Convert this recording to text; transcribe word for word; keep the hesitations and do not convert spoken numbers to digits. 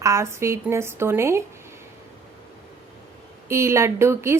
ఆ స్వీట్నెస్తోనే ఈ లడ్డూకి.